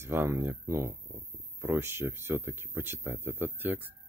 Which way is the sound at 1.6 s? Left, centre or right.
Right.